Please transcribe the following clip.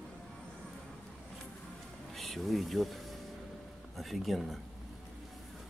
Все идет офигенно.